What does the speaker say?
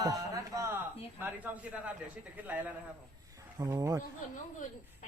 นั่นก็มาที่ช่องชิดนะครับ เดี๋ยวชิดจะขึ้นไลฟ์แล้วนะครับผม โอ้ ลงทุนลงทุน